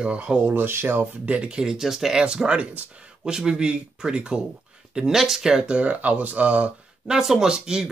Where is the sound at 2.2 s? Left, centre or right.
Centre.